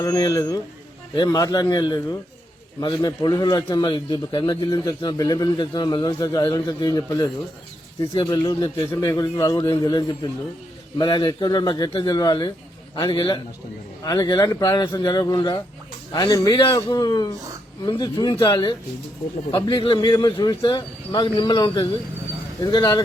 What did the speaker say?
లేదు, ఏం మాట్లాడనీయలేదు. మరి మేము పోలీసులు వచ్చాం, మరి కరీంనగర్ జిల్లా నుంచి వచ్చినాం, బెల్లంపల్లి నుంచి వచ్చినాం, మందం నుంచి వచ్చాం, హైదరాబాద్ నుంచి వచ్చాం, ఏం చెప్పలేదు. తీసుకెళ్ళి నేను స్టేషన్ పై గురించి వాళ్ళు కూడా ఏం తెలియని చెప్పిండు. మరి ఆయన ఎక్కడ ఉన్నాడు మాకు ఎట్లా తెలవాలి? ఆయనకి ఎలాంటి ప్రాణ నష్టం జరగకుండా ఆయన మీడియాకు ముందు చూపించాలి. పబ్లిక్ లో మీడియా ముందు చూపిస్తే మాకు నిమ్మలం ఉంటుంది. ఎందుకంటే ఆయన.